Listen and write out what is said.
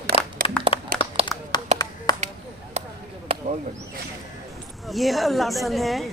ये हलासन है।